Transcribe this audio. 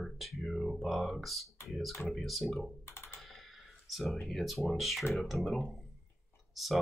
To Boggs is going to be a single. So he hits one straight up the middle.